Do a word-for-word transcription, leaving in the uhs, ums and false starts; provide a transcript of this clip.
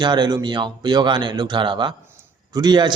ထားတယ်လို့မြင်အောင်ပယောဂနဲ့လုပ်ထားတာပါ။ဒုတိယ။